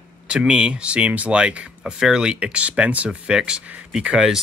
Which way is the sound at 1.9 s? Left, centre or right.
Centre.